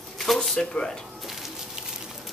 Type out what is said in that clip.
Toasted bread.